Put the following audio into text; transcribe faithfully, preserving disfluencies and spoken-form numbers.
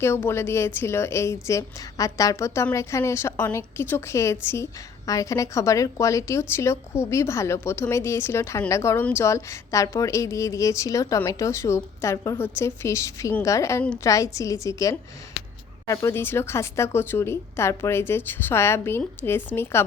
কেউ বলে দিয়েছিল এই যে। আর তারপর তো আমরা এখানে এসে অনেক কিছু খেয়েছি। আর এখানে খাবারের কোয়ালিটিও ছিল খুবই ভালো। প্রথমে দিয়েছিল ঠান্ডা গরম জল, তারপর এই দিয়ে দিয়েছিল টমেটো স্যুপ, তারপর হচ্ছে fish finger and dry chilli chicken, তারপর দিয়েছিল খাস্তা কচুরি, তারপর এই যে সয়াবিন রেশমি।